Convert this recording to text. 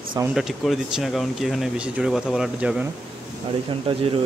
সাউন্ডটা ঠিক করে দিচ্ছি না, কারণ কি এখানে বেশি জোরে কথা বলাটা যাবে না। আর এখানটা যে